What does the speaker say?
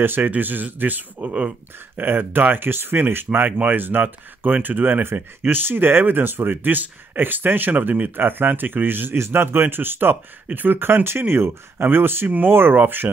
They say this dike is finished, magma is not going to do anything. You see the evidence for it. This extension of the Mid-Atlantic Ridge is not going to stop. It will continue, and we will see more eruptions.